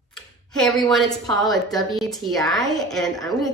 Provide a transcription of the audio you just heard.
Hey everyone, it's Paul at WTI, and I'm going to